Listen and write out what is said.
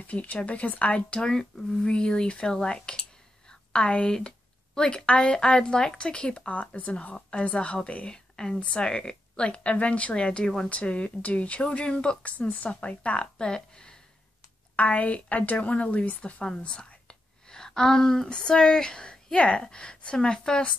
Future, because I don't really feel like I'd like to keep art as a hobby, and so like eventually I do want to do children books and stuff like that, but I don't want to lose the fun side. So yeah, so my first